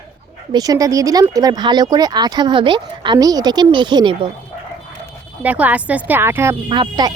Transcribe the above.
বেসনটা দিয়ে দিলাম। এবার ভালো করে আঠাভাবে আমি এটাকে মেখে নেব। দেখো আস্তে আস্তে আঠা ভাবটা।